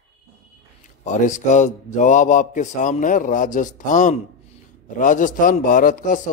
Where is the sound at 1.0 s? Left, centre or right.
Left.